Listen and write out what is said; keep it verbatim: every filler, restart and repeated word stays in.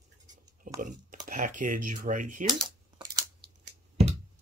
Open package right here.